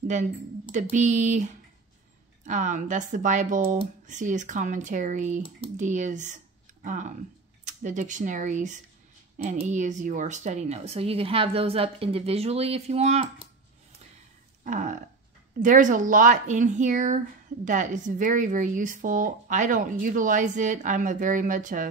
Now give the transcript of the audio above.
Then the B, that's the Bible. C is commentary. D is the dictionaries. And E is your study notes. So you can have those up individually if you want. There's a lot in here that is very, very useful. I don't utilize it. I'm a very much a